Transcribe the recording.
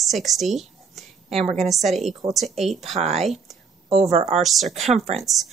60, and we're going to set it equal to 8 pi over our circumference.